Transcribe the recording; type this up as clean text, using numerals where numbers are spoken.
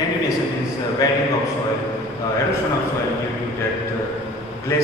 Denudation means wearing of soil, erosion of soil due to that.